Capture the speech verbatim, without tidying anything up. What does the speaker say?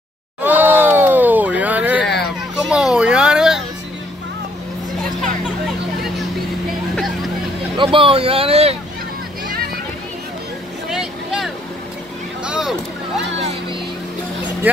Oh, Yanni. Come on, Yanni. Come on, Yanni. Oh.